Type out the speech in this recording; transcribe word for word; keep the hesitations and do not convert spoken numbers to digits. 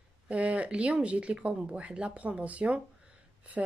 آه، اليوم جيت لكم بواحد la promotion. في.